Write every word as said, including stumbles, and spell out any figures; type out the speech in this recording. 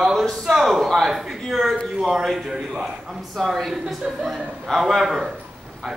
So I figure you are a dirty liar. I'm sorry, Mister Flynn. However, I